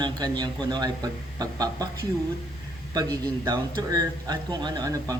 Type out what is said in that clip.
Ng kanyang kuno ay pagpapakyut, pagiging down to earth, at kung ano-ano pang.